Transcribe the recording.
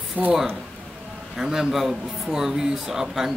Before, I remember before we used to up and